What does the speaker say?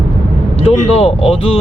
좀 더 어두운.